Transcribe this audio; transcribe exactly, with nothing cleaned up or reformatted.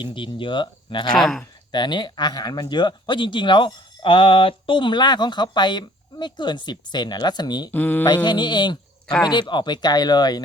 นดินเยอะนะครับ ค่ะ แต่อันนี้อาหารมันเยอะ เพราะจริง ๆ แล้วเอ่อตุ้มรากของเขาไปไม่เกิน สิบ เซนอ่ะรัศมี อืม ไปแค่นี้เองเขาไม่ได้ออกไปไกลเลย